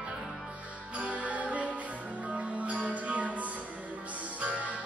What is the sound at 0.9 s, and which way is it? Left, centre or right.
Music, right.